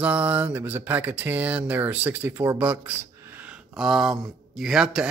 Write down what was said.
It was a pack of 10. They're 64 bucks. You have to